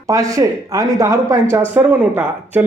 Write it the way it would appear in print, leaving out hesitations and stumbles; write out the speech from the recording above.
500 आणि 10 रुपयांच्या सर्व नोटा.